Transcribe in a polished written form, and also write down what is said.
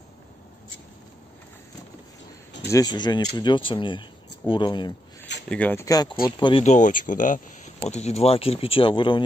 Здесь уже не придется мне уровнем играть. Как вот по рядовочку, да? Вот эти два кирпича выровнять.